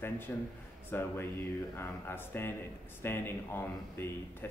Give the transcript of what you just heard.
Extension, so where you are standing on the test.